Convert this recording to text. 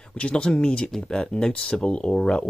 which is not immediately noticeable or